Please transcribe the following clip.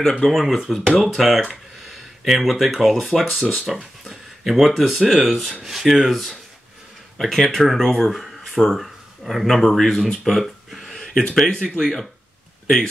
Ended up going with was BuildTak and what they call the flex system. And what this is, is I can't turn it over for a number of reasons, but it's basically a